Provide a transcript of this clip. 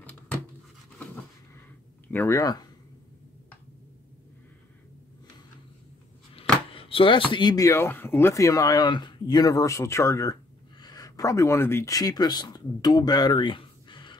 There we are. So that's the EBL lithium-ion universal charger. Probably one of the cheapest dual battery